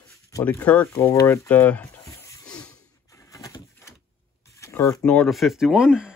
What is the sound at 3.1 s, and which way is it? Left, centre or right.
Bird, left.